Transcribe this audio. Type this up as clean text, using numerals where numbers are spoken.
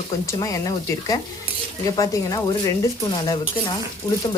கொஞ்சமாக எண்ணெய் ஊற்றிருக்கேன். இங்கே பார்த்தீங்கன்னா ஒரு 2 ஸ்பூன் அளவுக்கு நான் உளுத்தம்.